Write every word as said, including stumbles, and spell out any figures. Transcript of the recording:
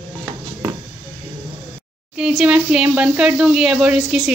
इसके नीचे मैं फ्लेम बंद कर दूंगी अब और इसकी।